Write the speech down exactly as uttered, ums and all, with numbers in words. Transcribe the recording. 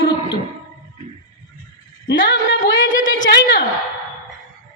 গুরুত্ব না, আমরা বয়ে যেতে চাই না।